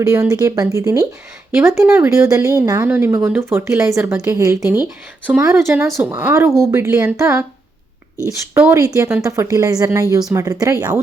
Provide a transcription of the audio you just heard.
ವಿಡಿಯೋಂದಿಗೆ ಬಂದಿದ್ದೀನಿ. ಇವತ್ತಿನ ವಿಡಿಯೋದಲ್ಲಿ ನಾನು ನಿಮಗೊಂದು ಫರ್ಟಿಲೈಸರ್ ಬಗ್ಗೆ ಹೇಳ್ತೀನಿ. ಸುಮಾರು ಜನ ಸುಮಾರು ಹೂ ಬಿಡಲಿ ಅಂತ ಎಷ್ಟೋ ರೀತಿಯಾದಂಥ ಫರ್ಟಿಲೈಸರ್ನ ಯೂಸ್ ಮಾಡಿರ್ತೀರ. ಯಾವ